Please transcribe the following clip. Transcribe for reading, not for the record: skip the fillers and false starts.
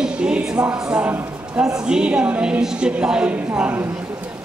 Stets wachsam, dass jeder Mensch gedeihen kann.